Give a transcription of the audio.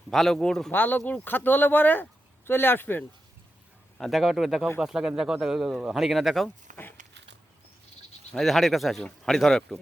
ভালো গুড়। ভালো গুড় খাতে হলে পরে চলে আসবেন। আর দেখাও একটু, দেখাও গাছ লাগান, দেখাও, দেখাও, হাঁড়ি কিনা দেখাও। এই যে হাঁড়ির কাছে আসো, হাঁড়ি ধরো একটু।